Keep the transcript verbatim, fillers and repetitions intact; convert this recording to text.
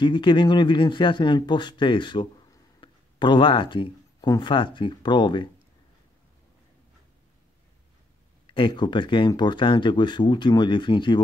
Che vengono evidenziati nel post stesso, provati con fatti, prove. Ecco perché è importante questo ultimo e definitivo.